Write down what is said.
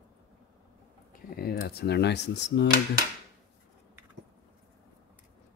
Okay, that's in there nice and snug.